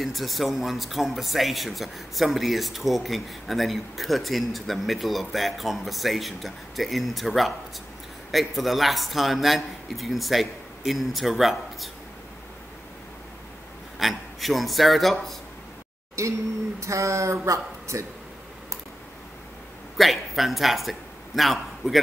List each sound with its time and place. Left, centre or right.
0.0 s speech: centre
13.9 s a man's voice: centre
16.2 s speech: right
20.0 s speech: centre